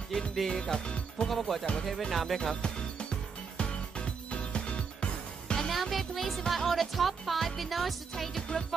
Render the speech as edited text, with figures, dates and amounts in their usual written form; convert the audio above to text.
ยินดีกับผู้เข้าประกวดจากประเทศเวียดนามด้วยครับ And now may I please invite all the top five winners to take the group.